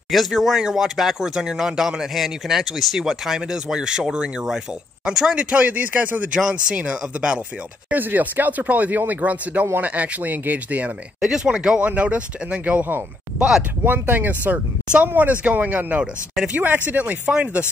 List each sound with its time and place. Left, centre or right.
0.1 s speech: centre; by 6.3 s right
6.3 s speech: centre
7.9 s speech: right
11.1 s speech: centre
13.8 s speech: right
17.3 s speech: centre